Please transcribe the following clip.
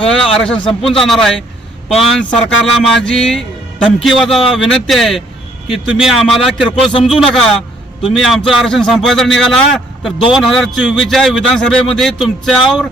आरक्षण संपून जाणार आहे. पण सरकारला माझी धमकी वजा विनंती आहे की तुम्ही आम्हाला किरकोळ समजू नका. तुम्ही आमचं आरक्षण संपवायचं निघाला तर 2024च्या विधानसभेमध्ये तुमच्यावर.